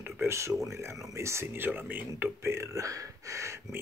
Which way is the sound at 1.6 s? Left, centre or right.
Right.